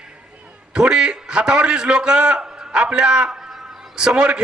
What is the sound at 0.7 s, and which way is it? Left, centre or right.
A man's voice, centre.